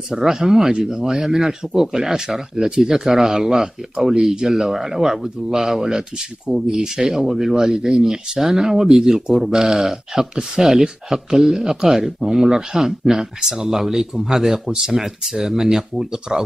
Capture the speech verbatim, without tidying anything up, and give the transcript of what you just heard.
الرحم واجبة، وهي من الحقوق العشرة التي ذكرها الله في قوله جل وعلا: واعبدوا الله ولا تشركوا به شيئا وبالوالدين إحسانا وبذي القربى. الحق الثالث حق الأقارب وهم الأرحام. نعم. أحسن الله إليكم. هذا يقول: سمعت من يقول اقرأوا.